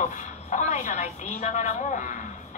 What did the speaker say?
来ないじゃないって言いながらも、